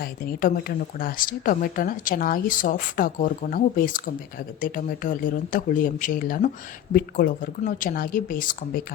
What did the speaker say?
ಇದ್ದೀನಿ. ಟೊಮೆಟೊನೂ ಕೂಡ ಅಷ್ಟೇ, ಟೊಮೆಟೊನ ಚೆನ್ನಾಗಿ ಸಾಫ್ಟ್ ಆಗೋವರೆಗೂ ನಾವು ಬೇಯಿಸ್ಕೊಬೇಕಾಗುತ್ತೆ. ಟೊಮೆಟೊ ಅಲ್ಲಿರುವಂಥ ಹುಳಿ ಅಂಶ ಎಲ್ಲನೂ ಬಿಟ್ಕೊಳ್ಳೋವರೆಗೂ ನಾವು ಚೆನ್ನಾಗಿ ಬೇಯಿಸ್ಕೊಬೇಕಾಗುತ್ತೆ.